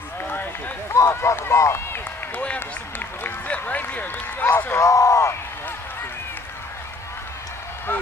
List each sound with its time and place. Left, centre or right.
0.9 s run: left
2.4 s speech: centre
4.7 s a sound: left